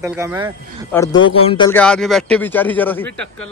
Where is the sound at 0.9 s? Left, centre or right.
Centre.